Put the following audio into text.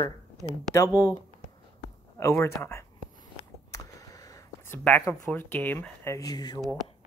In double overtime. It's a back and forth game, as usual.